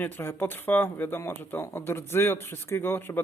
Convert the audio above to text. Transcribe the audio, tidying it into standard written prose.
Trochę potrwa, wiadomo, że to od rdzy, od wszystkiego trzeba.